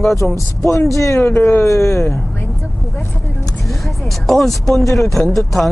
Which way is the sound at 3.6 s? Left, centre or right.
Centre.